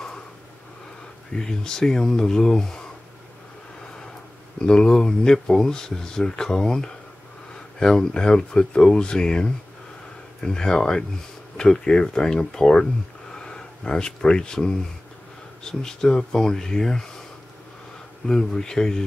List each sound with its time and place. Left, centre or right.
1.3 s speech: centre
4.6 s speech: centre
18.2 s speech: centre